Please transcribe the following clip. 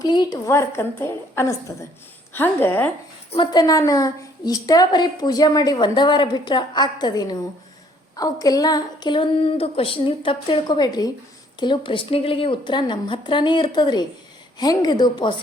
Complete work ಅಂತೇಳಿ ಅನ್ನಿಸ್ತದೆ. ಹಂಗೆ ಮತ್ತು ನಾನು ಇಷ್ಟ ಬರೀ ಪೂಜೆ ಮಾಡಿ ಒಂದೇ ವಾರ ಬಿಟ್ರೆ ಆಗ್ತದೇನು? ಅವಕ್ಕೆಲ್ಲ ಕೆಲವೊಂದು ಕ್ವಶನ್ ನೀವು ತಪ್ಪು ತಿಳ್ಕೊಬೇಡ್ರಿ. ಕೆಲವು ಪ್ರಶ್ನೆಗಳಿಗೆ ಉತ್ತರ ನಮ್ಮ ಹತ್ರನೇ ಇರ್ತದೆ ರೀ. ಹೆಂಗಿದು ಪಾಸಿಬಲ್?